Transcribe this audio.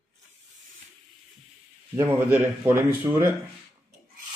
Andiamo a vedere un po' le misure.